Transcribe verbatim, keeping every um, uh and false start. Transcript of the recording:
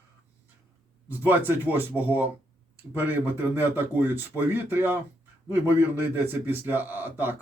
З двадцять восьмого периметр не атакують з повітря. Ну, ймовірно, йдеться після атак.